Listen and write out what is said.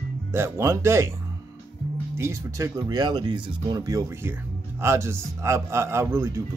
That one day, these particular realities is going to be over here. I really do.